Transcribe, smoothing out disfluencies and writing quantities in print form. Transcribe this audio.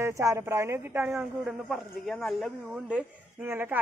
ചാരപ്രാവിനെ കിട്ടാണെങ്കിൽ നമുക്ക് ഇവിടെ നിന്ന് പറപ്പിക്കാം. നല്ല വ്യൂ ഉണ്ട്. ഇങ്ങനെ.